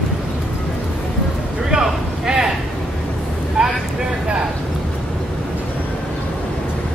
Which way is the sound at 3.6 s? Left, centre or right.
Right.